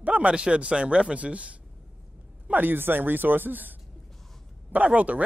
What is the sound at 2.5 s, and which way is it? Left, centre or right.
A man's voice, right.